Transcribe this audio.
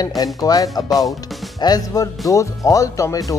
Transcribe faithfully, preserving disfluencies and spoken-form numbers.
Inquire about, as were those all tomatoes.